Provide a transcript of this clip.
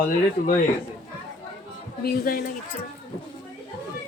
Already তুলো হয়ে গেছে। ভিউ যায় না কিছু না।